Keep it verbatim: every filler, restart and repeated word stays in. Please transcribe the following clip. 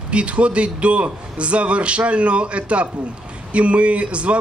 Підходить до завершального етапу. І ми з вами.